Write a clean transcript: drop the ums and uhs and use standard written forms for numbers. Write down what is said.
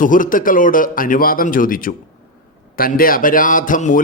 സുഹൃത്തുക്കളോട് അനുവാദം ചോദിച്ചു. തന്റെ അപരാധം.